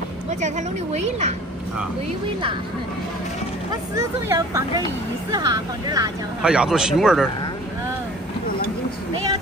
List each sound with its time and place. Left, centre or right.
0.3 s a woman's voice: right
3.7 s speech: centre